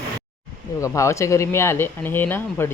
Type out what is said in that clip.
हे बघा, भावाच्या घरी मी आले आणि हे ना भटजी.